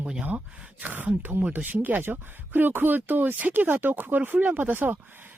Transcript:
군요. 참 동물도 신기하죠. 그리고 그 또 새끼가 또 그걸 훈련받아서.